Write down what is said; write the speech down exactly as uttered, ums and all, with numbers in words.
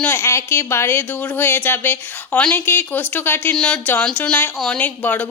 একেবারে দূর হয়ে যাবে। অনেকেই কোষ্ঠকাঠিন্যর যন্ত্রণায় অনেক বড়।